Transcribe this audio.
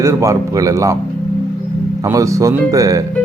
எதிர்பார்ப்புகள் எல்லாம் நமது சொந்த